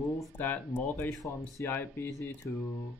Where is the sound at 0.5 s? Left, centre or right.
Left.